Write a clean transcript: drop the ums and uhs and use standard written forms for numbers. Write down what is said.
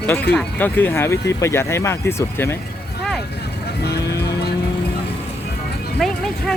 ก็คือหาวิธีประหยัดให้มากที่สุดใช่ไหม ใช่ อืม ไม่ใช่